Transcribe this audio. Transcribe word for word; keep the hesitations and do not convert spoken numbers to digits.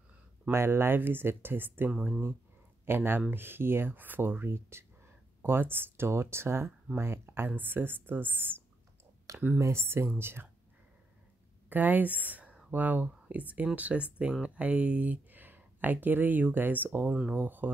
My life is a testimony and I'm here for it. God's daughter, my ancestors' messenger. Guys, wow, it's interesting. I I get it, you guys all know.